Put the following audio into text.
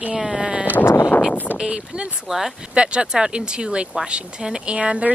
And it's a peninsula that juts out into Lake Washington, and there's